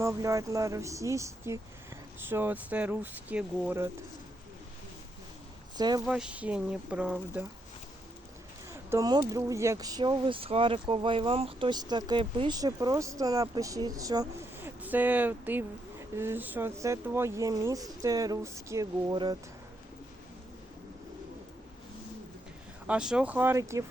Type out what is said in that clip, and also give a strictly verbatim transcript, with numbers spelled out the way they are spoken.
Розмовляють на російській, що це русский город. Це вообще неправда. Тому, друзі, якщо ви з Харкова і вам хтось таке пише, просто напишіть, що це ти, що це твоє місце, русский город. А що Харків?